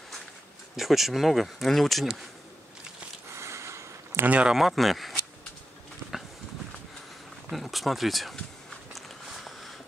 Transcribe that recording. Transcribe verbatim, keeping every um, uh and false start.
Их очень много. Они очень... Они ароматные. Посмотрите.